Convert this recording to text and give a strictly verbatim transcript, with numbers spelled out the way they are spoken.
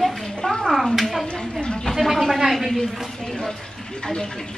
Pang.